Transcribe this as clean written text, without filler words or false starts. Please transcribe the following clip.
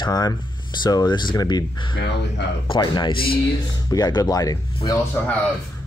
Time. So this is going to be Now we have quite nice. These. We got good lighting. We also have.